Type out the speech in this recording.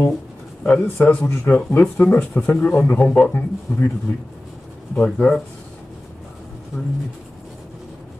As it says, we're just going to lift and rest the finger on the home button repeatedly, like that. 3.